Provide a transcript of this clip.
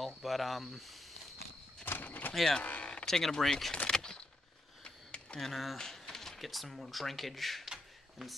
But yeah, taking a break and get some more drinkage and